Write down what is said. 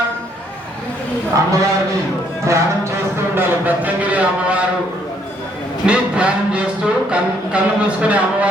అమ్మవారిని ధ్యానం చేస్తూ ఉండాలి. ప్రత్యంగిరి అమ్మవారిని ధ్యానం చేస్తూ కళ్ళు మూసుకుని అమ్మవారి.